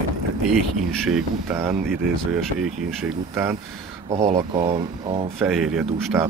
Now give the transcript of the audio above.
Éhínség után, idézőjeles éhínség után a halak a fehérjedús.